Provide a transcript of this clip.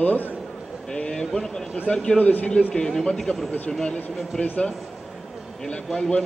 Todos. Bueno, para empezar quiero decirles que Neumática Profesional es una empresa en la cual, bueno,